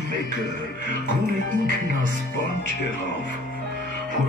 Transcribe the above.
Մեկը գոնե ինքնասպան չեղավ, որ։